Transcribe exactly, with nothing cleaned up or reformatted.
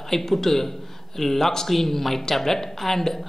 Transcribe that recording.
I put a lock screen in my tablet and